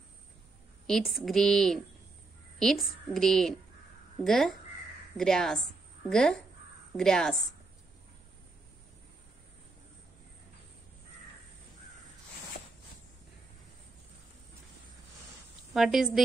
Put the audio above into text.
It's green. It's green. G, grass. G, grass. What is this?